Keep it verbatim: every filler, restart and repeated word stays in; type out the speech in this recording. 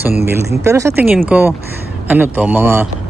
Building. Pero sa tingin ko, ano to, mga.